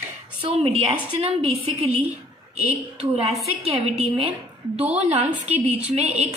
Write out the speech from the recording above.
सो mediastinum basically एक thoracic cavity में दो लंग्स के बीच में एक